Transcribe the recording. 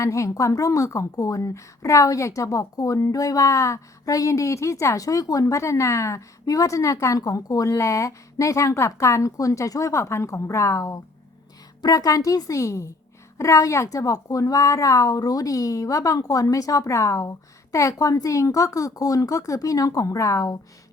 แห่งความร่วมมือของคุณ เราอยากจะบอกคุณด้วยว่า เรายินดีที่จะช่วยคุณพัฒนาวิวัฒนาการของคุณและในทางกลับกันคุณจะช่วยเผ่าพันธุ์ของเรา ประการที่ 4 เราอยากจะบอกคุณว่าเรารู้ดีว่าบางคนไม่ชอบเรา แต่ความจริงก็คือคุณก็คือพี่น้องของเรา